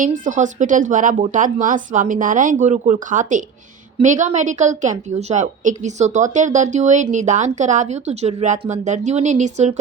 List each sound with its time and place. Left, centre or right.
0.0 s a woman's voice: right